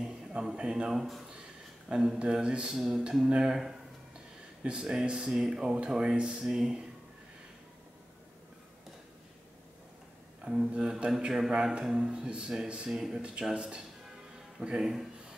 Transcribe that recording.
On panel, and this tuner, this AC, auto AC, and the danger button, this AC adjust. Okay.